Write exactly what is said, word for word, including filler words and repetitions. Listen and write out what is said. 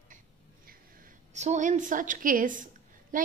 So in such case, like.